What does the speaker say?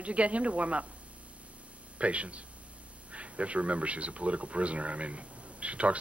Did you get him to warm up? Patience. You have to remember she's a political prisoner. I mean, she talks.